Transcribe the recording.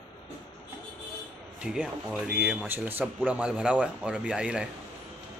ठीक है। और ये माशाल्लाह सब पूरा माल भरा हुआ है और अभी आ ही रहा है।